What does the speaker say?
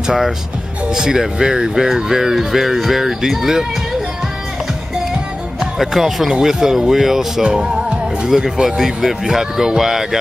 Tires. You see that very, very, very, very, very deep lip? That comes from the width of the wheel, so if you're looking for a deep lip, you have to go wide.